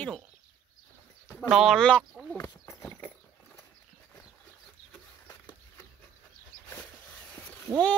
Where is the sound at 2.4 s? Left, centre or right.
Left.